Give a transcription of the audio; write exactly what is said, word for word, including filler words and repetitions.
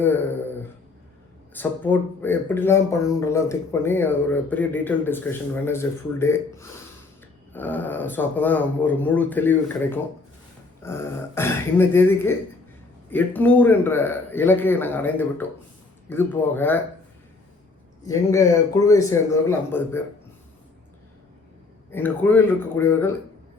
Support எப்படிலாம் பண்ணணுன்றலாம் think பண்ணி அது ஒரு பெரிய detail discussion Wednesday full day. So அப்போ தான் ஒரு முழு தெளிவு கிடைக்கும். ஆஹ் இந்த தேதிக்கு எட்நூறு என்ற இலக்கை நாங்கள் அடைந்து விட்டோம். இது போக எங்கள் குழுவை சேர்ந்தவர்கள் ஐம்பது பேர். எங்கள் குழுவில் இருக்கக்கூடியவர்கள்.